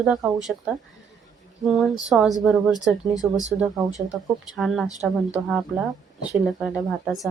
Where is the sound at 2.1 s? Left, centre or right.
Centre.